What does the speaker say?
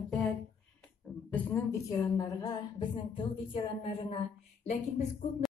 Безнең ветераннарга, безнең тыл ветераннарына. Ләкин без күпме.